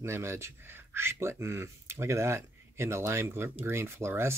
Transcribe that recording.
Image. Splitting. Look at that in the lime green fluorescent.